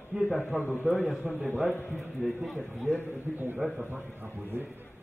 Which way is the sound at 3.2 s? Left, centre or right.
Right.